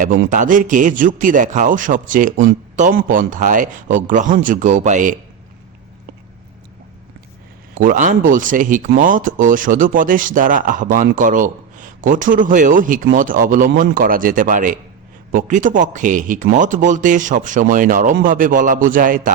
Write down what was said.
এবং তাদেরকে যুক্তি দেখাও সবচেয়ে উত্তম পন্থায় ও গ্রহণযোগ্য উপায়ে। কোরআন বলছে, হিকমত ও সদুপদেশ দ্বারা আহ্বান করো। কঠোর হয়েও হিকমত অবলম্বন করা যেতে পারে। প্রকৃতপক্ষে হিকমত বলতে সবসময় নরমভাবে বলা বোঝায় তা।